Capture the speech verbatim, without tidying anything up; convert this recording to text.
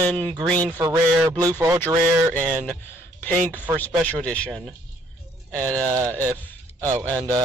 Green for rare, blue for ultra rare, and pink for special edition. And uh, if oh, and uh,